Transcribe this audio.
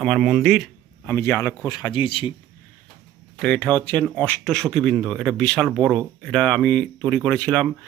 আমার মন্দির, আমি যে আলেখ্য সাজিয়েছি, তো এটা হচ্ছেন অষ্টসখীবৃন্দ। এটা বিশাল বড়, এটা আমি তৈরি করেছিলাম।